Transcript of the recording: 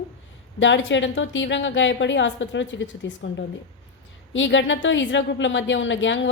దాడి చేయడంతో తీవ్రంగా గాయపడి ఆసుపత్రిలో చికిత్స తీసుకుంటోంది. ఈ ఘటనతో హిజ్రా గ్రూపుల మధ్య ఉన్న గ్యాంగ్.